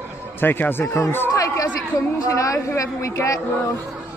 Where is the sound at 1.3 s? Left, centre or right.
Left.